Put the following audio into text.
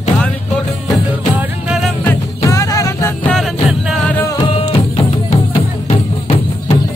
കാവിക്കൊടുങ്ങല്ലൂർ വാഴുന്നരമ്മേ താനാരം തന്നാരം തന്നാരോ.